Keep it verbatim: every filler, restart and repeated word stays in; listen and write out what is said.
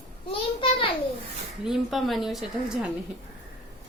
নিম্পা মানি। রিম্পা মানিও সেটাও জানে।